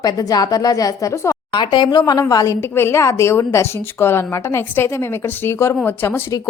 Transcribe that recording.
పెద్ద జాతరలా చేస్తారు. సో ఆ టైంలో మనం వాళ్ళ ఇంటికి వెళ్ళి ఆ దేవుడిని దర్శించుకోవాలన్నమాట. నెక్స్ట్ అయితే మేము ఇక్కడ శ్రీకూర్మం వచ్చాము. శ్రీ